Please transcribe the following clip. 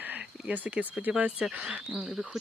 Я все-таки сподіваюся, ви хоч.